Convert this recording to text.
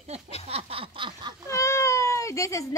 Ay, this is